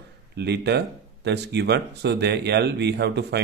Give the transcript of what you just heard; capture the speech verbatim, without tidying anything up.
liter, that's given. So the L we have to find.